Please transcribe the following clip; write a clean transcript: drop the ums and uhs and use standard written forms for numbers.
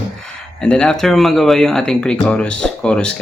And then after magawa yung ating pre-chorus, chorus.